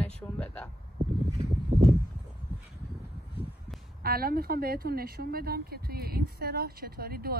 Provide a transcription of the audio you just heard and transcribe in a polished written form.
نشون بدم. الان می‌خوام بهتون نشون بدم که توی این سه راه چطوری دور.